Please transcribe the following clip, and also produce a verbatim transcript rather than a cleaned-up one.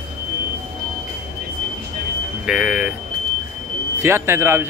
Be. Fiyat nedir abicim?